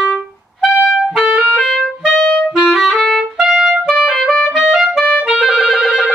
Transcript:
(no speech)